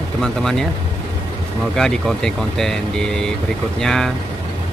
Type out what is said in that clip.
Teman-teman ya. Semoga di konten-konten di berikutnya.